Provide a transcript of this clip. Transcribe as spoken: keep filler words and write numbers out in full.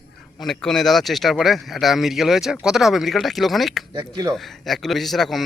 অনেকক্ষণ দাদা চেষ্টার পরে একটা মৃগেল হয়েছে। কতটা হবে মৃগেলটা? কিলো খানিক? এক কিলো। এক কিলো বেশি ছাড়া কম।